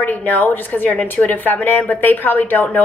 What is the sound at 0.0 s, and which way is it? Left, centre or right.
A woman's voice, left.